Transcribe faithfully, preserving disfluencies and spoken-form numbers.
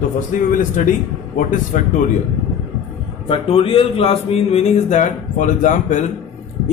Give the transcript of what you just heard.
So firstly we will study what is factorial. Factorial class mean meaning is that, for example,